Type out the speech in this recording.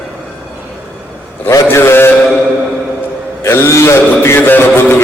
ರಾಜ್ಯದ ಎಲ್ಲ ಗುತ್ತಿಗೆದಾರ ಬಂಧುಗಳು.